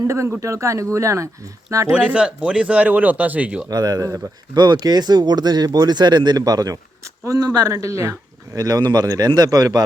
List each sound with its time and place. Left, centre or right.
0.1 s speech: right
2.0 s speech: centre
3.7 s speech: right
4.5 s speech: right
8.5 s speech: right